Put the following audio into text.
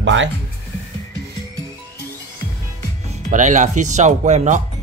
Bãi. Và đây là phía sau của em nó.